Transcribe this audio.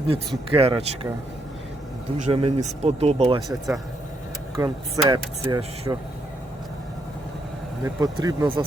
Цукерочка. Дуже мені сподобалася ця концепція, що не потрібно за